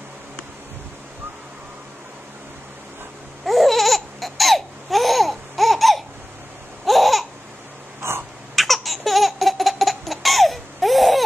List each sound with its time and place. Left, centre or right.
3.4 s laughter: centre
8.0 s a sound: right
8.5 s laughter: centre